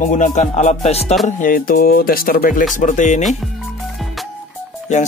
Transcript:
Menggunakan alat tester, yaitu tester bakelite seperti ini yang